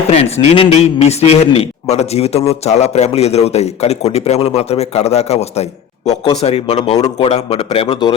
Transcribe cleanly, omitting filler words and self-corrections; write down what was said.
Friends, నేనండి మీ శ్రీహరిని. మన జీవితంలో చాలా ప్రేమలు ఎదురవుతాయి, కానీ కొన్ని ప్రేమలు మాత్రమే కడదాకా వస్తాయి. ఒక్కోసారి మన మౌనం కూడా మన ప్రేమను దూరం.